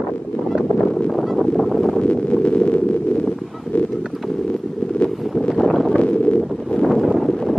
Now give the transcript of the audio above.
(no speech)